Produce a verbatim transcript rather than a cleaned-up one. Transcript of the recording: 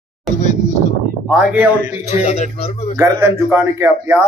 आगे और पीछे गर्दन झुकाने के अभ्यास।